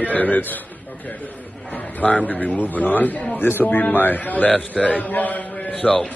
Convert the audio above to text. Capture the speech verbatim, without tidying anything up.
And it's time to be moving on. This will be my last day. So.